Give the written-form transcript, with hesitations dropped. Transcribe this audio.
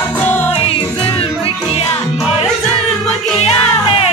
कोई जुल्म किया, ये जुल्म किया है।